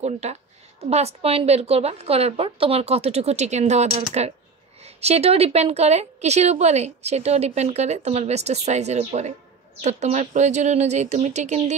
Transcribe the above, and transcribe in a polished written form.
কোনটা। Bast point বের করবা, করার পর তোমার কতটুকু টিকেন দেওয়া দরকার সেটাও ডিপেন্ড করে কিসের উপরে, সেটাও ডিপেন্ড করে তোমার ব্রেস্টের সাইজের উপরে। তো তোমার প্রয়োজন অনুযায়ী তুমি টিকেন দিয়ে।